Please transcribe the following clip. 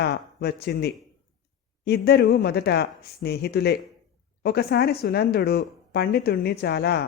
వచ్చింది. ఇద్దరూ మొదట స్నేహితులే. ఒకసారి సునందుడు పండితుణ్ణి చాలా